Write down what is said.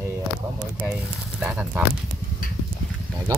Thì có mỗi cây đã thành phẩm. Gốc.